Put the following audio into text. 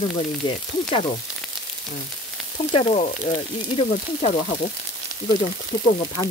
이런 건 이제 통짜로, 이런 건 통짜로 하고, 이거 좀 두꺼운 건.